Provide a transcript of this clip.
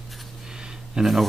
And then over